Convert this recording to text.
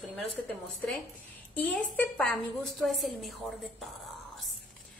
Primeros que te mostré. Y este para mi gusto es el mejor de todos.